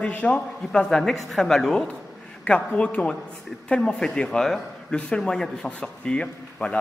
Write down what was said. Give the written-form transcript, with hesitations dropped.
Des gens qui passent d'un extrême à l'autre, car pour eux qui ont tellement fait d'erreurs, le seul moyen de s'en sortir, voilà,